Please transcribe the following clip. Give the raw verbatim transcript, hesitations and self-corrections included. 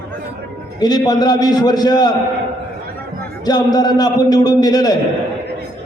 गेली पंधरा वीस वर्ष ज्या आमदारांना आपण निवडून दिलेलं आहे.